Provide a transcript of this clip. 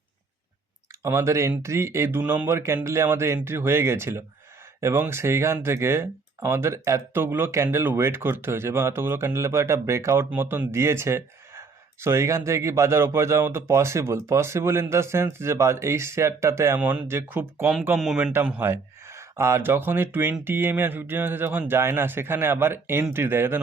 আমাদের এন্ট্রি এই 2 নম্বর ক্যান্ডেলে আমাদের এন্ট্রি হয়ে গেছিলো এবং সেইখান থেকে আমাদের এতগুলো ক্যান্ডেল ওয়েট করতে হয়েছে এবং এতগুলো ক্যান্ডেলের পর একটা ব্রেকআউট মতন দিয়েছে। সো এইখান থেকে কি বাজার ওপরে যাওয়ার মতো possible? Possible in the sense যে এই শেয়ারটাতে এমন যে খুব কম কম মোমেন্টাম হয়, আর যখনই 20 EMA আর 50 EMA যখন যায় না, সেখানে আবার এন্ট্রি দেয় যাতে।